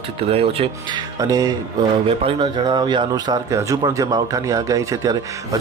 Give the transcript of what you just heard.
રહ્યો છે. અને વેપારીના જણાવ્યા અનુસાર કે હજુ પણ જે માવઠાની આગાહી છે ત્યારે.